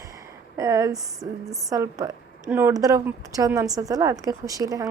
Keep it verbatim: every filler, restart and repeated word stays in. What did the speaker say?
ಸ್ವಲ್ಪ ನೋಡಿದ್ರೆ ಚಂದ ಅನ್ಸುತ್ತಲ್ಲ, ಅದಕ್ಕೆ ಖುಷಿಲಿ. ಹಂಗೆ.